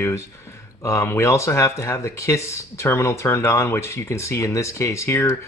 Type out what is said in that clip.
Use. We also have to have the KISS terminal turned on, which you can see in this case here.